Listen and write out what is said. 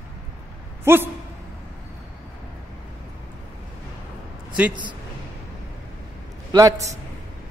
Fuß. Sitz. Platz.